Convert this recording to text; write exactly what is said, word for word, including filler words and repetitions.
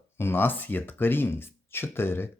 У нас є така рівність: чотири.